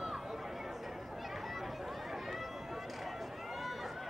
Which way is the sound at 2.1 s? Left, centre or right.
Centre.